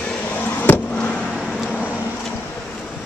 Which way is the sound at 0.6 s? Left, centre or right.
Left.